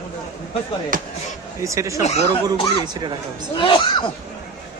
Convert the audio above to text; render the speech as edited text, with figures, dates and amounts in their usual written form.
এই সাইডে সব বড় গরুগুলি এই সাইডে রাখা হয়েছে।